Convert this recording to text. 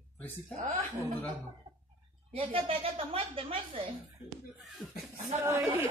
¿Fresita o durazno? Y acá está, muerte, muerte. Ay.